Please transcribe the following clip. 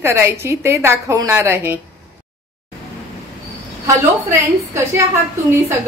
करायची ते दाखवणार आहे. हॅलो फ्रेंड्स, कसे आहात तुम्ही सगळे?